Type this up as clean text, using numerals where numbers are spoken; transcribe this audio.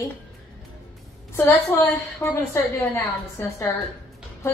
So that's what we're going to start doing now. I'm just going to start putting